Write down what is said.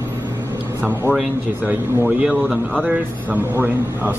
Some orange is more yellow than others. Some orange,